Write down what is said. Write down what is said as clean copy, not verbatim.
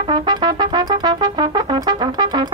(no speech)